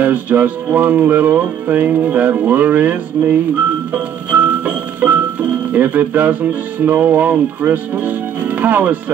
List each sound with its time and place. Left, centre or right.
0.0 s music: right